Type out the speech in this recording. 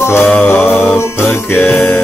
Up again.